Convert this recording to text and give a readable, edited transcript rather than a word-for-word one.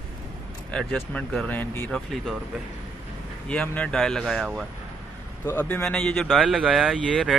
Adjustment कर रहे हैं इनकी रफली तौर पे। ये हमने डायल लगाया हुआ है। तो अभी मैंने ये जो डायल लगाया है ये रेड।